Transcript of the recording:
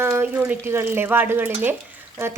യൂണിറ്റുകളിലെ വാർഡുകളിലെ.